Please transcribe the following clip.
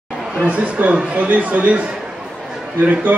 Francisco Solís Solís, director.